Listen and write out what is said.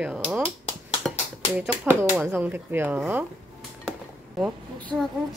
여기 쪽파도 완성됐고요. 복숭아.